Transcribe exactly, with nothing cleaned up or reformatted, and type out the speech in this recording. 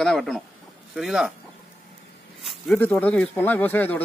தான் வெட்டணும். சரிங்களா? வீட்டு தோட்டத்துக்கும் யூஸ் பண்ணலாம், விவசாய தோட்டத்துக்கும்.